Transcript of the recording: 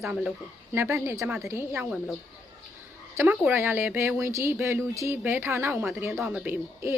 စားမလုပ်ဘူး။နံပါတ်2ကျမသတင်းအရောင်းအဝယ်မလုပ်ဘူး။ကျမကိုယ်တိုင်ကလည်းဘယ်ဝန်ကြီးဘယ်လူကြီးဘယ်ဌာနအောင်မှသတင်းတော့မပေးဘူး။အေး။